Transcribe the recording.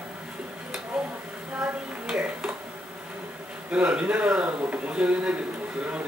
It took almost 30 years. だからみんなのこと申し訳ないけども、それまで。